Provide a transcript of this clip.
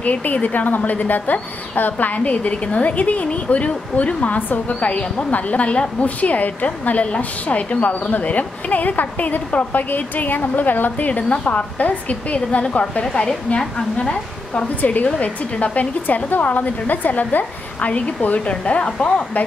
ചെയ്തിട്ടാണ് നമ്മൾ ഇതിന്റെ അകത്ത് പ്ലാന്റ് ചെയ്തിരിക്കുന്നത്. ഇത് ഇനി ഒരു മാസമൊക്കെ കഴിയുമ്പോൾ നല്ല നല്ല ബുഷിയായിട്ടും നല്ല ലഷായിട്ടും വളർന്നു വരും. പിന്നെ ഇത് കട്ട് ചെയ്തിട്ട് പ്രൊപ്പഗേറ്റ് ചെയ്യാൻ നമ്മൾ വെള്ളത്തിൽ ഇടുന്ന പാർട്ട് സ്കിപ്പ് ചെയ്തിരുന്നാലും കുഴപ്പമില്ല. കാര്യം ഞാൻ അങ്ങനെ കുറച്ച് ചെടികൾ വെച്ചിട്ടുണ്ട്. അപ്പോൾ എനിക്ക് ചിലത് വളർന്നിട്ടുണ്ട്, ചിലത് അഴുകി പോയിട്ടുണ്ട്. അപ്പോൾ